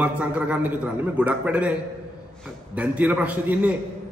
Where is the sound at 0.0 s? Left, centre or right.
Centre.